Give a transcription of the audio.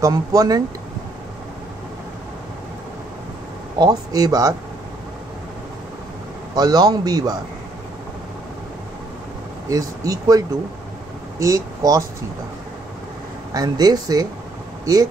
Component of A bar along B bar is equal to A cos theta, and they say A.